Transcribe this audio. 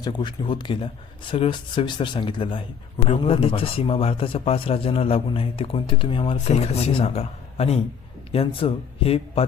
गोष्टी होत गेल्या, सगळं सविस्तर सांगितलेलं आहे. व्हिडिओ बांगलादेशच्या सीमा भारताच्या पाच राज्यांना लागून आहे, ते कोणते तुम्ही आम्हाला कमेंटमध्ये सांगा. आणि यांचं हे.